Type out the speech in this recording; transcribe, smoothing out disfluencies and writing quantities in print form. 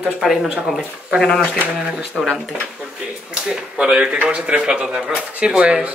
Para irnos a comer, para que no nos cierren en el restaurante. ¿Por qué? ¿Por qué? Para que comerse tres platos de arroz. Sí, pues.